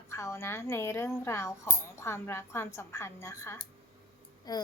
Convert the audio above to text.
เขานะ ในเรื่องราวของความรักความสัมพันธ์นะคะ